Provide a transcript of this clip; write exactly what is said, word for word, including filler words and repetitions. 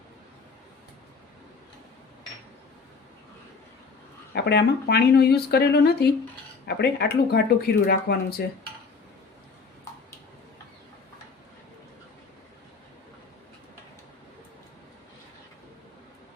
આપણે આમાં પાણીનો યુઝ કરેલો નથી, આપણે આટલું ઘાટું ખીરું રાખવાનું છે.